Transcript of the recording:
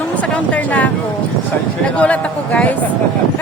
Nung sa counter na ako, nagulat ako, guys.